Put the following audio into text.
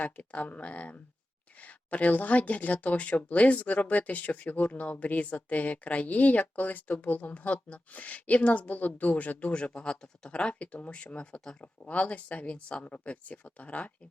Всякі там приладдя для того, щоб блиск зробити, щоб фігурно обрізати краї, як колись то було модно. І в нас було дуже-дуже багато фотографій, тому що ми фотографувалися, він сам робив ці фотографії.